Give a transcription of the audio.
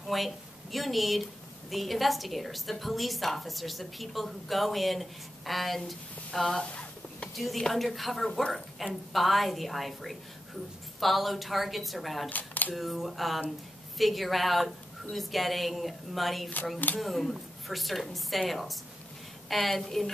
Point, you need the investigators, the police officers, the people who go in and do the undercover work and buy the ivory, who follow targets around, who figure out who's getting money from whom for certain sales. And in